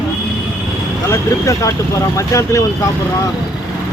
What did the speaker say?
நல்லா திருப்தியாக சாப்பிட்டு போகிறோம். மத்தியானத்துலேயும் வந்து சாப்பிட்றோம்.